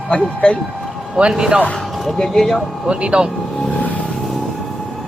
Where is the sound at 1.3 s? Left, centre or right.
Right.